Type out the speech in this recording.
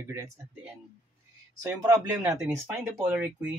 Regrets at the end. So yung problem natin is find the polar equation.